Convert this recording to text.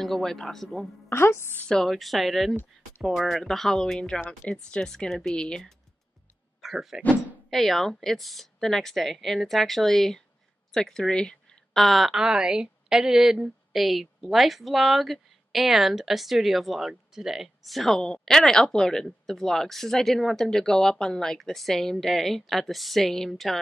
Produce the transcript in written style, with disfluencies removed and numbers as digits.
Single way possible. I'm so excited for the Halloween drop. It's just gonna be perfect. Hey y'all, it's the next day, and it's like 3. I edited a life vlog and a studio vlog today. So, and I uploaded the vlogs because I didn't want them to go up on like the same day at the same time.